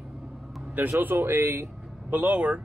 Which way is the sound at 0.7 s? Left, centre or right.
Right.